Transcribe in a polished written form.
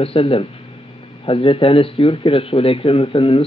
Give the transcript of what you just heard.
Sellem. Hazreti Enes diyor ki Resul-i Ekrem Efendimiz.